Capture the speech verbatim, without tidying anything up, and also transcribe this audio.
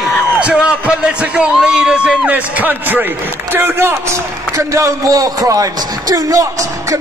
To our political leaders in this country, do not condone war crimes. Do not.